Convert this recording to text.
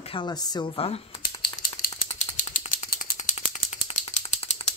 Colour silver.